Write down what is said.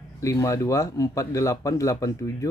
52 4887.